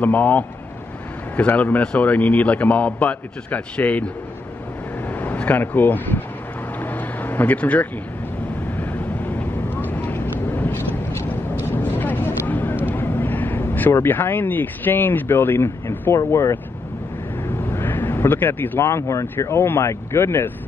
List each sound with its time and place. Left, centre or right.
0.0 s a man's voice: left
5.2 s speech: left
6.8 s vehicle: left
9.4 s vehicle: left
12.0 s a sound: left
16.3 s speech: left
17.6 s vehicle: left
18.8 s speech: left
19.5 s speech: left